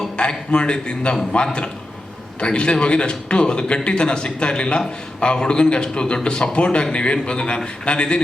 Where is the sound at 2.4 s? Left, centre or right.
Left.